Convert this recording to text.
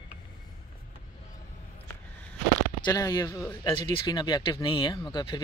चलें, ये LCD screen अभी एक्टिव नहीं है, मगर फिर भी।